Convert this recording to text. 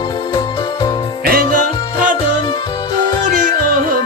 애가 타던 우리.